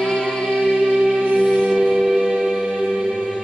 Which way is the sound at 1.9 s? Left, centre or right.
Centre.